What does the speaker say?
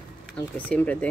Aunque siempre tengo.